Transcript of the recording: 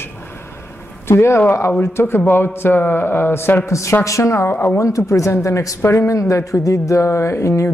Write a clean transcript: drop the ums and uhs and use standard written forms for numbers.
Today I will talk about cell construction. I want to present an experiment that we did in